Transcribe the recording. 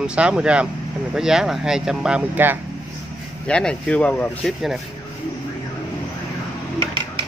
60g, em này có giá là 230k. Giá này chưa bao gồm ship nha nè.